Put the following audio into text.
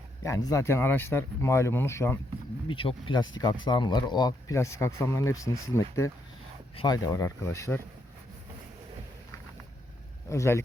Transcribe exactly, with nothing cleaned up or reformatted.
Yani zaten araçlar malumunuz şu an birçok plastik aksamı var. O plastik aksamların hepsini silmekte fayda var arkadaşlar. Özellikle.